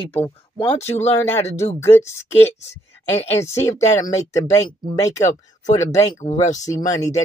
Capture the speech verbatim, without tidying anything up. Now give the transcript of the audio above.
People, why don't you learn how to do good skits and, and see if that'll make the bank make up for the bankruptcy money that